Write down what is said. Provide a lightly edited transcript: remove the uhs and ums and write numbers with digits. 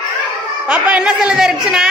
பாப்பா என்ன சொல்லுது ரிக்ஷனா?